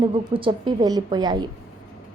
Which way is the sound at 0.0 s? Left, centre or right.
Centre.